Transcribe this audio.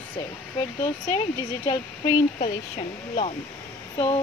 ফেরদৌসের digital print collection loan. তো।